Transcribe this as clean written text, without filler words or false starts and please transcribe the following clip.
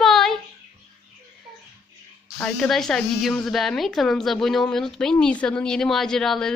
Bye. Arkadaşlar, videomuzu beğenmeyi, kanalımıza abone olmayı unutmayın. Nisa'nın yeni maceraları.